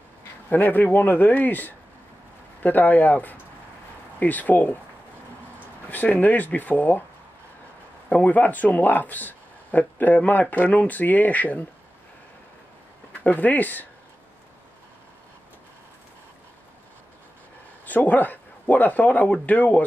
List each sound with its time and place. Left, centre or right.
0.2 s speech: left
5.9 s speech: left
8.1 s speech: centre
13.2 s speech: left
17.8 s speech: centre